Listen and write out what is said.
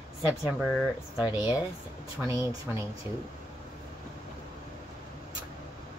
September 30th, 2022.